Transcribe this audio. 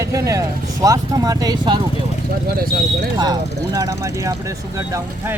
છે ને સ્વાસ્થ્ય માટે એ સારું કહેવાય. સ્વાદ માટે સારું ગણે ને હા, સાહેબ આપણે? ઉનાળામાં જે આપણે સુગર ડાઉન થાય.